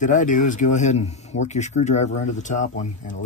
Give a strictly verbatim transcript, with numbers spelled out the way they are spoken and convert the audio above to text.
That I do is go ahead and work your screwdriver under the top one and